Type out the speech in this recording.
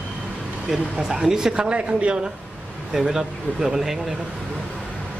เป็นภาษาอันนี้เซตครั้งแรกครั้งเดียวนะ แต่เวลาเผื่อมัน hang เลยครับ